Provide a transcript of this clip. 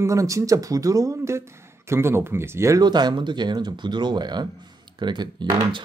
거는 진짜 부드러운데 경도 높은 게 있어요. 옐로우 다이아몬드 계열은 좀 부드러워요. 그렇게 요건.